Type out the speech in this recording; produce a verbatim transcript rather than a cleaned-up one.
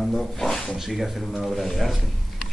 Consigue hacer una obra de arte.